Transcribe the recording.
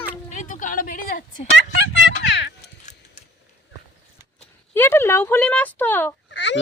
এই তো কাঁকড়া বেরিয়ে যাচ্ছে। এটা লাউফুলি মাছ তো।